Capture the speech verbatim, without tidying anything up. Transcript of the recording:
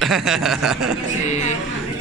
Si.